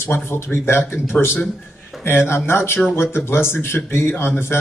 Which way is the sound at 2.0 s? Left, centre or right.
Left.